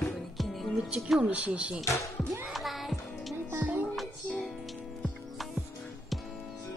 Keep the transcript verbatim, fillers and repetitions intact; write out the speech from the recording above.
めっちゃ興味津々。バイバイ。